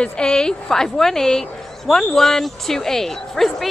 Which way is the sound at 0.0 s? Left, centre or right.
Centre.